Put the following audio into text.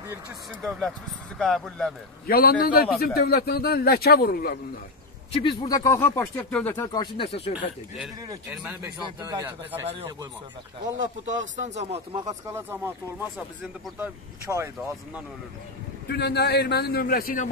Deyir ki, sizin dövlətiniz sizi qəbul eləmir. Yalandan da bizim dövlətlərdən ləkə vururlar bunlar. Ki biz burada qalxaq başlayaq dövlətə qarşı nəsə söhbət edək. Erməni 5-6 dənə gəldi, çəkilişə qoymamışıq. Vallah bu Dağıstan cəmaatı, Maxaçkala cəmaatı olmasa biz indi burada 2 aydır acından ölürük. Dünən erməni nömrəsi ilə.